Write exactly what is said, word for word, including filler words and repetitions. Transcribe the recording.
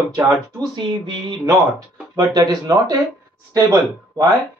Charge to C V naught, but that is not a stable. Why?